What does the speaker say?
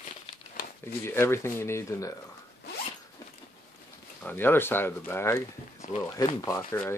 They give you everything you need to know. On the other side of the bag is a little hidden pocket right